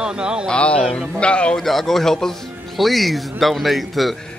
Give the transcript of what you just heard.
No, I don't want Oh no, y'all go help us. Please donate to.